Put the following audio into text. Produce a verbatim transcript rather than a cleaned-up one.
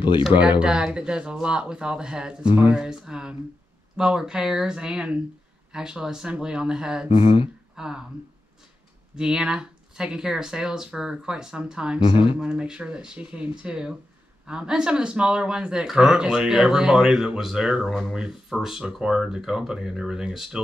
So we That you brought over. got Doug that does a lot with all the heads as Mm-hmm. far as um, well repairs and actual assembly on the heads. Mm-hmm. Um, Deanna taking care of sales for quite some time, so we want to make sure that she came too. Um, and some of the smaller ones that kinda just Currently, fill in. everybody that was there when we first acquired the company and everything is still.